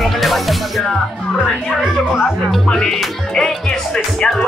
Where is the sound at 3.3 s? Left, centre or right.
Centre.